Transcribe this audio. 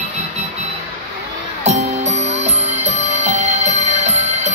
(no speech)